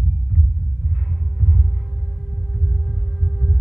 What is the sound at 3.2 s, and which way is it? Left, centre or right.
Heart sounds, centre.